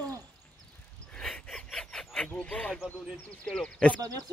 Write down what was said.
Arrive au bord, elle va donner tout ce qu'elle a. Ah bah merci.